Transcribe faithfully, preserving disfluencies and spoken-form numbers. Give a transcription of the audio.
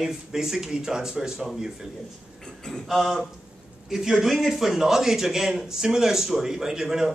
Basically transfers from the affiliates. Uh, if you're doing it for knowledge, again, similar story, right? You're gonna